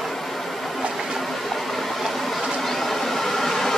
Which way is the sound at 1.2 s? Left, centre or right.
Centre.